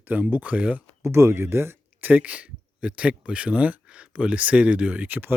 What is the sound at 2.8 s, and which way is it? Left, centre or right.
Speech, right.